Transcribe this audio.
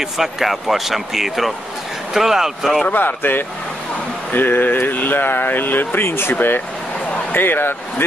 Fa capo a San Pietro. Tra l'altro, D'altra parte, il principe era